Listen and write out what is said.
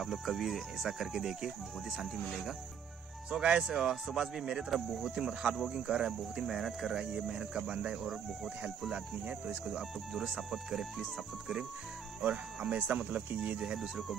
आप लोग कभी ऐसा करके देखिए, बहुत ही शांति मिलेगा। सो गाइस, सुभाष भी मेरे तरफ बहुत ही हार्ड वर्किंग कर रहा है, बहुत ही मेहनत कर रहा है। ये मेहनत का बंदा है और बहुत हेल्पफुल आदमी है। तो इसको आप लोग जरूर सपोर्ट करें, प्लीज़ सपोर्ट करें। और हमेशा मतलब कि ये जो है दूसरों को।